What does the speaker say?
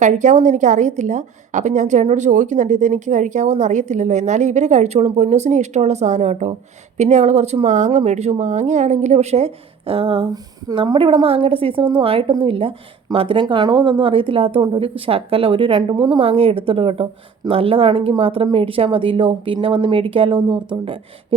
കഴിക്കാമോയെന്ന് എനിക്കറിയത്തില്ല. അപ്പം ഞാൻ ചേട്ടനോട് ചോദിക്കുന്നുണ്ട്, ഇതെനിക്ക് കഴിക്കാമോയെന്ന് അറിയത്തില്ലല്ലോ, എന്നാലും ഇവർ കഴിച്ചോളും, പൊന്നൂസിന് ഇഷ്ടമുള്ള സാധനം കേട്ടോ. പിന്നെ ഞങ്ങൾ കുറച്ച് മാങ്ങ മേടിച്ചു. മാങ്ങയാണെങ്കിൽ പക്ഷേ നമ്മുടെ ഇവിടെ മാങ്ങയുടെ സീസണൊന്നും ആയിട്ടൊന്നുമില്ല. മധുരം കാണുമോയെന്നൊന്നും അറിയത്തില്ലാത്തതുകൊണ്ട് ഒരു ശക്കല ഒരു 2-3 മാങ്ങ എടുത്തുള്ളൂ കേട്ടോ. നല്ലതാണെങ്കിൽ മാത്രം മേടിച്ചാൽ മതിയല്ലോ, പിന്നെ വന്ന് മേടിക്കാമല്ലോ എന്ന് ഓർത്തുകൊണ്ട്.